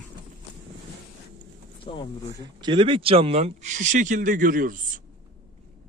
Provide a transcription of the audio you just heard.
Tamamdır hocam. Kelebek camdan şu şekilde görüyoruz.